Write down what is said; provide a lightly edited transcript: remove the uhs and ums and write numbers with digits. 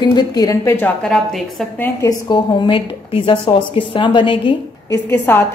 Cooking with किरण पे जाकर आप देख सकते हैं कि इसको homemade pizza sauce किस तरह बनेगी। इसके साथ।